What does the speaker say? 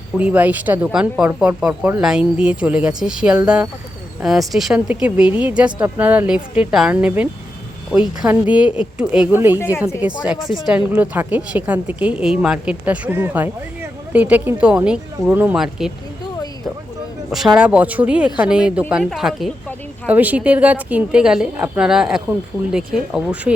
20-22টা দোকান পরপর পরপর লাইন দিয়ে চলে গেছে। শিয়ালদা স্টেশন থেকে বেরিয়ে জাস্ট আপনারা লেফটে টার্ন নেবেন, ওইখান দিয়ে একটু এগোলেই যেখান থেকে ট্যাক্সি স্ট্যান্ডগুলো থাকে সেখান থেকেই এই মার্কেটটা শুরু হয়। তো এটা কিন্তু অনেক পুরনো মার্কেট, তো সারা বছরই এখানে দোকান থাকে। তবে শীতের গাছ কিনতে গেলে আপনারা এখন ফুল দেখে অবশ্যই।